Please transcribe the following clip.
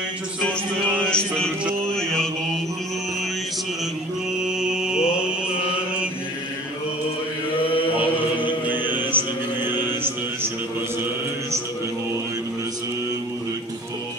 Ce se oșterește pe noi a Domnului să ne rugăm. Doamne, miluiește! Apără, mântuiește, miluiește și ne păzește pe noi, Dumnezeule, cu